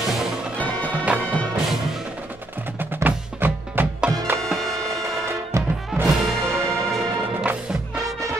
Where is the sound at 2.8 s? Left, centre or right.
Right.